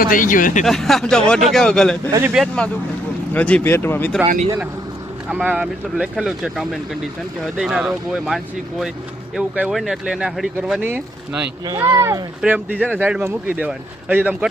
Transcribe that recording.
થઈ ગયું. આમ તો મોટું કેવું ગલે. હજી પેટમાં દુખે. હજી પેટમાં. મિત્રો, આની છે ને, આમાં મિત્રો લખેલું છે term and condition કે હૃદયના રોગ હોય, માનસિક હોય, એવું કઈ હોય ને એટલે એને હળી કરવાની નહીં. પ્રેમથી છે ને સાઈડમાં મૂકી દેવાની. હજી તમે.